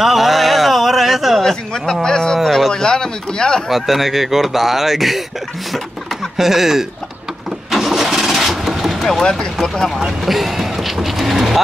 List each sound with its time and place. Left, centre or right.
0.0 s a sound: centre
1.4 s a sound: centre
2.3 s a sound: centre
2.7 s speech: centre
3.6 s speech: centre
6.3 s speech: centre
7.7 s engine starting: centre
9.2 s speech: centre
10.0 s vehicle: centre